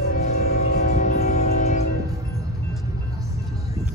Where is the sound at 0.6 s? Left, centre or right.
Left.